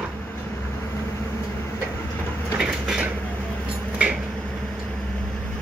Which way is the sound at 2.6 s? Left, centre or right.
Centre.